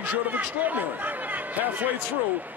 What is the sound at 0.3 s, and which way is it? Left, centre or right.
Speech, right.